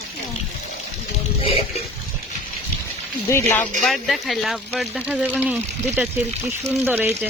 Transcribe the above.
দুই love bird দেখাই, love bird দেখা যাবে নি? দুইটা চিল কি সুন্দর, এই যে।